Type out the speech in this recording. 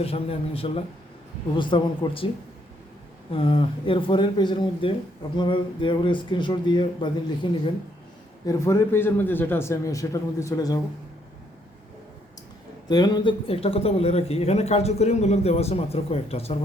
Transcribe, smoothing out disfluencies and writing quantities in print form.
সামনে আমি ইনশাল্লাহ উপস্থাপন করছি। এরপরের পেজের মধ্যে আপনারা দয়া করে স্ক্রিনশট দিয়ে বাদে লিখে নেবেন। এরপরের পেজের মধ্যে যেটা আছে আমি সেটার মধ্যে চলে যাব। তো এর মধ্যে একটা কথা বলে রাখি, এখানে কার্যকরী মূলক দেওয়া আছে মাত্র কয়েকটা, চার।